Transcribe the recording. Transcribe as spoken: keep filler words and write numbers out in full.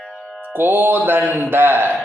Kothanda.